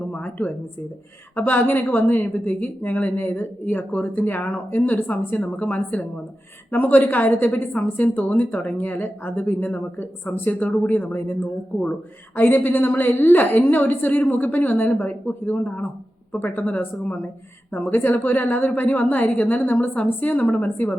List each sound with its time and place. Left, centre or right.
0.1 s a sound: left
1.4 s a woman's voice: left
17.7 s a woman's voice: left